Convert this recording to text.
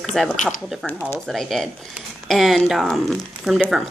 Because I have a couple different hauls that I did, and from different